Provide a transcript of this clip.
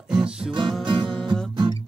イエスは。